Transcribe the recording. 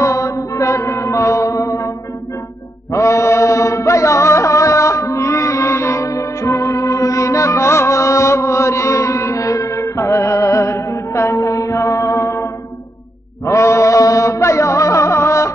سەرما تا بەیانی چووینە غاری هەردوو تەنیا تا بەیانی.